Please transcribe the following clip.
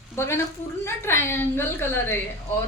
बघा ना, पूर्ण ट्रायंगल कलर आहे. और.